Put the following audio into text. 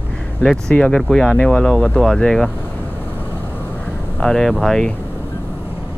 Let's see, अगर कोई आने वाला होगा तो आ जाएगा। अरे भाई।